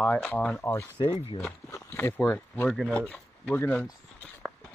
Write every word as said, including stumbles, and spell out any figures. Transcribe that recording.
On our Savior. If we're we're gonna we're gonna.